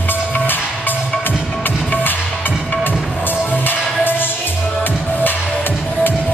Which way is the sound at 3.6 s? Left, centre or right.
Left.